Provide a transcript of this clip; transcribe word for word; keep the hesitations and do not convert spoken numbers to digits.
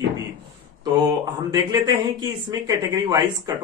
तो हम देख लेते हैं कि इसमें category wise cut.